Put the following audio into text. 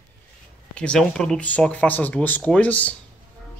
Quiser um produto só que faça as duas coisas.